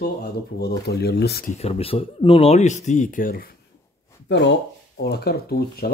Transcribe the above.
Ah, dopo vado a togliere lo sticker. Non ho gli sticker, però ho la cartuccia.